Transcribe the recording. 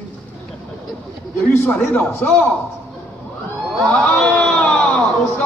Il y a eu soirée dansante. Ah, on.